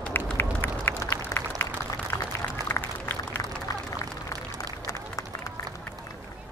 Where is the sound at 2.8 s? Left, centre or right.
Left.